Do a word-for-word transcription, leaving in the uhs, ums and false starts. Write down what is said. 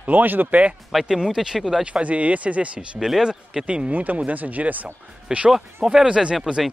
Longe do pé, vai ter muita dificuldade de fazer esse exercício, beleza? Porque tem muita mudança de direção. Fechou? Confere os exemplos aí.